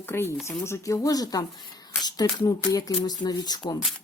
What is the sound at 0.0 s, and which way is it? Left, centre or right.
Speech, left.